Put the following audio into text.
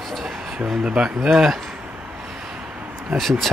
Showing the back there, nice and